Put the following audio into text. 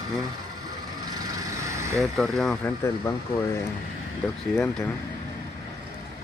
Miren, este torreón enfrente del Banco de Occidente, ¿no?